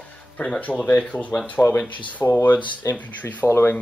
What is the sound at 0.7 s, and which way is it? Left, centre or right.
Speech, left.